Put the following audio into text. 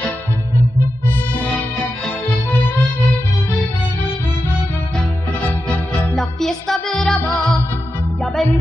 La fiesta brava ya va.